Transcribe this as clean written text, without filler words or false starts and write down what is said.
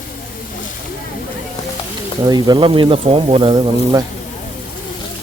അത് ഈ വെള്ളം വീഴുന്ന ഫോം പോലെ അത് നല്ല.